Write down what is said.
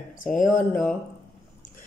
So, yun, no?